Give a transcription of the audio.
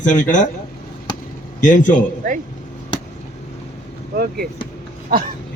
ఇక్కడ game show. Okay.